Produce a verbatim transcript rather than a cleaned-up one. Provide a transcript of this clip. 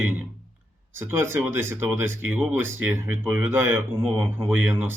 Ситуація в Одесі та в Одеській області відповідає умовам воєнного.